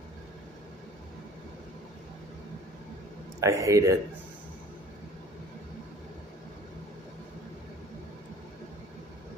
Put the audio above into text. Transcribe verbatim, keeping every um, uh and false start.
I hate it.